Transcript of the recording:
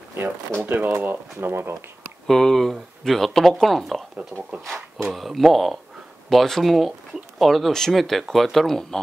いや、表側は生乾き。へえ、じゃあやったばっかなんだ。やったばっかです。まあバイスもあれでも締めて加えてあるもんな。